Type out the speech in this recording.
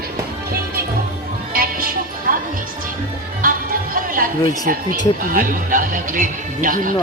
খেয়ে দেখুন, 100 ভাগ নিশ্চিত আপনার ভালো লাগবে। রয়েছে পিঠে পুলি, বিভিন্ন।